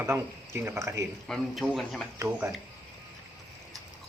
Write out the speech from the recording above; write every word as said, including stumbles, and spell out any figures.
มันต้องกินกับผักกระถิน มันชู้กันใช่ไหม ชู้กัน